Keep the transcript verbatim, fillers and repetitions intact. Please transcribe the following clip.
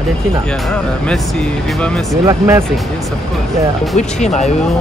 Argentina. Yeah, uh, Messi, Viva Messi. You like Messi? Yes, of course. Yeah. Which team are you?